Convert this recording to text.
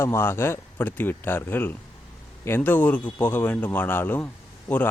படுத்திவிட்டார்கள். எந்த ஊருக்கு போக வேண்டுமானாலும் ஒரு.